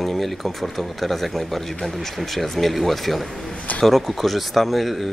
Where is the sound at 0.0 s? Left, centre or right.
Centre.